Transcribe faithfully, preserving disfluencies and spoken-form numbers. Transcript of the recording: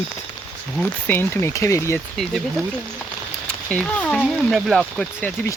ভূত সেন্ট মেখে বেরিয়েছে, এই যে ভূত। এই যে আমরা ব্লগ করছি আজকে।